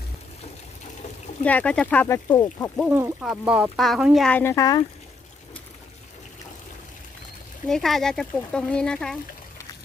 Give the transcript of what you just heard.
ยายก็จะพาไปปลูกผักบุ้งขอบบ่อปลาของยายนะคะ นี่ค่ะยายจะปลูกตรงนี้นะคะ